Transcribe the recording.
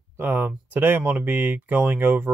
Today I'm going to be going over